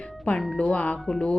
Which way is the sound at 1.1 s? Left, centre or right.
Left.